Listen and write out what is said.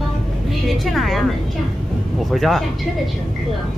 你去哪呀？我回家。下车的乘客。